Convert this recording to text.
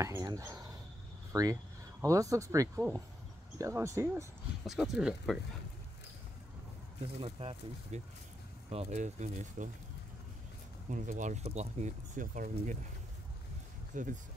My hand free. Oh, this looks pretty cool. You guys want to see this? Let's go through that quick. This is my path. It used to be. Well, it is going to be still. One of the water's still blocking it. Let's see how far we can get. Because if it's